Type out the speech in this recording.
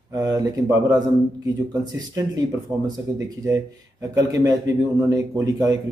लेकिन बाबर आजम की जो कंसिस्टेंटली परफॉर्मेंस अगर देखी जाए, कल के मैच में भी उन्होंने कोहली का एक